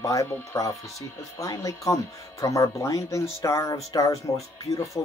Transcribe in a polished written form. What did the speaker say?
Bible prophecy has finally come from our blinding star of stars, most beautiful.